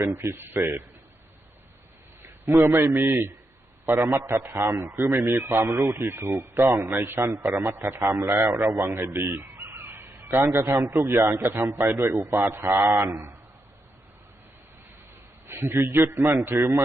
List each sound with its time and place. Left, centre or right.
0.0 s a man's voice: right
2.2 s a man's voice: right
15.4 s a man's voice: right